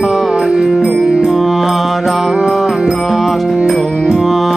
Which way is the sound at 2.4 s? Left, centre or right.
Centre.